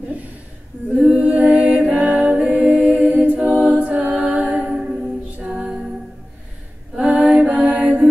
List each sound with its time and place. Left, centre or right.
0.9 s a capella: right; by 5.9 s centre
7.0 s female singing: centre
7.4 s mantra: centre
7.7 s mantra: right